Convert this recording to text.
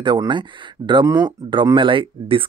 అయితే ఉన్నాయి. Drum, డ్రమ్మెలై, disc.